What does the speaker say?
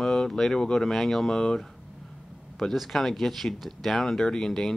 Mode. Later we'll go to manual mode, but this kind of gets you down and dirty and dangerous.